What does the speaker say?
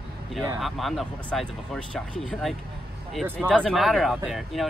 You know, I'm the size of a horse jockey. Like, it doesn't matter out there. You know,